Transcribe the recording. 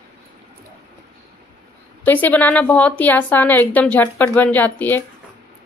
तो इसे बनाना बहुत ही आसान है, एकदम झटपट बन जाती है।